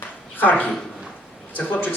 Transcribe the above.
Харків. Це хлопчик.